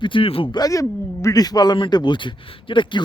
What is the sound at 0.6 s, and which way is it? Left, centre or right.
Speech, left.